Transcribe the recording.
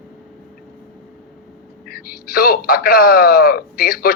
So అక్కడ తీసుకొచ్చి.